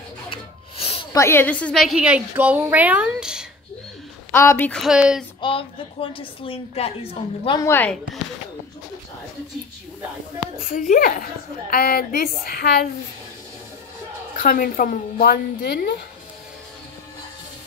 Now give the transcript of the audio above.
But yeah, this is making a go around because of the QantasLink that is on the runway. So yeah, and this has come in from London.